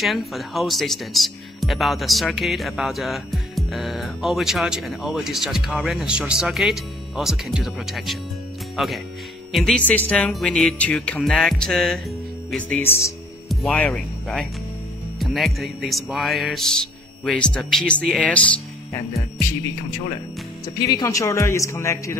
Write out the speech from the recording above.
For the whole systems, about the circuit, about the overcharge and overdischarge current and short circuit, also can do the protection. Okay, in this system, we need to connect with this wiring, right? Connect these wires with the PCS and the PV controller. The PV controller is connected.